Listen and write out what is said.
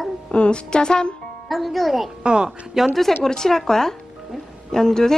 응, 숫자 3. 연두색. 연두색으로 칠할 거야? 응? 연두색.